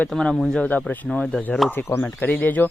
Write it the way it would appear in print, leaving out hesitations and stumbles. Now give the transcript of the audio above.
તમારા મૂંઝવતા પ્રશ્નો હોય તો જરૂરથી કોમેન્ટ કરી દેજો.